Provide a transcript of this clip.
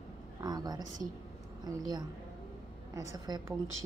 Ah, agora sim. Olha ali, ó. Essa foi a pontinha.